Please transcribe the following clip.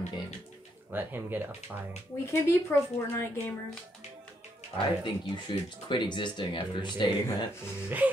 Gaming. Let him get a fire. We can be pro Fortnite gamers. I think you should quit existing after stating that.